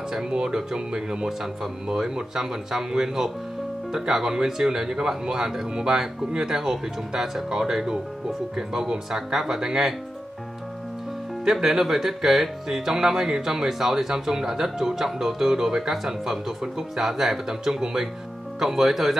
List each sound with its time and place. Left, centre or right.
0.1 s speech: centre
11.4 s speech: centre